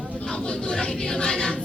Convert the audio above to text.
Ang kulturang ipinamana.